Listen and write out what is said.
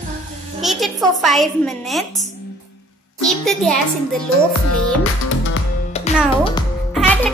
Heat it for 5 minutes. Keep the gas in the low flame. Now add a